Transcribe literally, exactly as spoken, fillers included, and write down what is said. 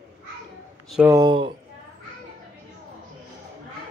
So.